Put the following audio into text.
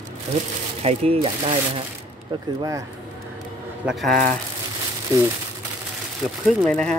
ใครที่อยากได้นะฮะก็คือว่า ราคา ถูก เกือบครึ่งเลยนะฮะ